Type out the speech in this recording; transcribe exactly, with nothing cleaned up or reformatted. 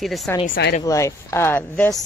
See the sunny side of life. Uh, this.